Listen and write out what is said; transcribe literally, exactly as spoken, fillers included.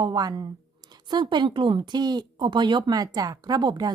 วัน ซึ่งเป็นกลุ่มที่อพยพมาจากระบบดาว